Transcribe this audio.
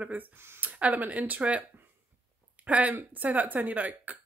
Element into it. So that's only like